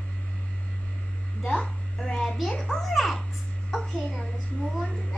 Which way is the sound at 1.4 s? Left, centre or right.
Left.